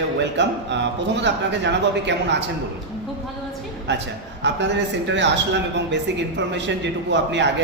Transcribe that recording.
Welcome. প্রথমত আপনাকে জানাবো আপনি কেমন আছেন বলুন। খুব ভালো আছি। আচ্ছা, আপনাদের এই সেন্টারে আসলাম এবং বেসিক ইনফরমেশন যেটুকু আপনি আগে